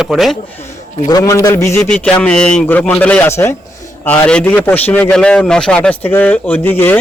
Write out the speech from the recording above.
পরে Gorakmandal BJP camp এই গোরকমন্ডলেই আছে। আর এইদিকে পশ্চিমে গেল 928 থেকে ওইদিকে।